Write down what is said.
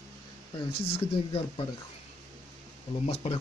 Bueno, el chiste es que tiene que quedar parejo, o lo más parejo.